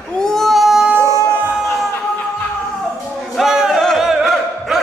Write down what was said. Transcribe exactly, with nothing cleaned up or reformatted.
Wow!